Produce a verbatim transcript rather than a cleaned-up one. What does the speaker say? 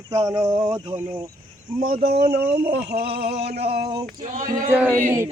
প্রাণধন Madan Mohan. Joy.